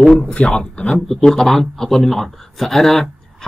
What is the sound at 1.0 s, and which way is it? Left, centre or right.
Speech, centre.